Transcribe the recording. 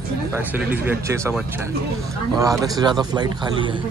Facilities भी अच्छे है, सब अच्छा है और आधे से ज़्यादा फ्लाइट खाली है।